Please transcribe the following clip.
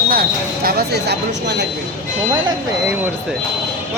না, চাপ আছে, চাপগুলো সময় লাগবে। সময় লাগবে এই মুহূর্তে।